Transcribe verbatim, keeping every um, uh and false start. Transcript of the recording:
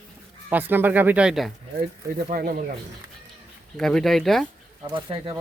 পাঁচ নাম্বার গাভীটা এটা। এই- এইটা পাঁচ নম্বর গাভি। গাভীটা এটা। আবার চারটা।